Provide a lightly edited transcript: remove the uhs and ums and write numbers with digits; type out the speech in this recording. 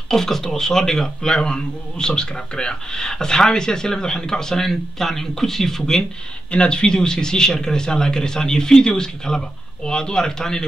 Qof kasta oo soo dhiga wallahi waan u subscribe garayaa. Asxaabi, sidaas lamid waxaan ka codsanay intaan in kusii fogeyn inaad videoska sii share garaysaan, like garaysaan iyo videoska kaleba oo aad u aragtaan inay.